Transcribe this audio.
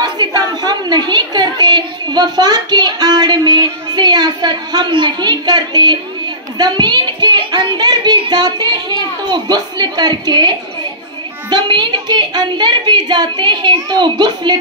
सितम हम नहीं करते, वफा की आड़ में सियासत हम नहीं करते। जमीन के अंदर भी जाते हैं तो गुस्ल करके, जमीन के अंदर भी जाते हैं तो गुस्ल।